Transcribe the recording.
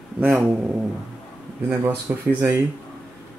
Né, o negócio que eu fiz aí.